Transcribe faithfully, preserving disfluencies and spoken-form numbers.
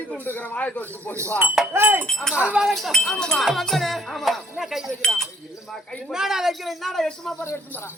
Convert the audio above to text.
துண்டுக்கிற வாயை தொட்டு போய் வா. ஏய், அது வாங்கட்டும். ஆமாம்மா. வந்தனே. ஆமா. என்ன கை வைக்கிறான்? இல்லம்மா, கை என்னடா வைக்கிற? என்னடா எட்டுமா பாரு, எட்டு.